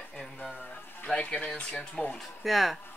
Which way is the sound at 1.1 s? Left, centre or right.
Centre.